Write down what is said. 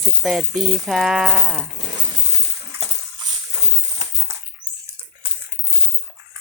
18 ปีค่ะ